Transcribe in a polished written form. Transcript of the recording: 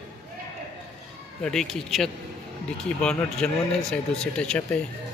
गाड़ी की छत, डिक्की, बॉनट जेनुइन है, साइडों से टचअप है।